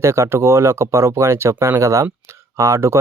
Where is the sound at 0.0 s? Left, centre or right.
Right.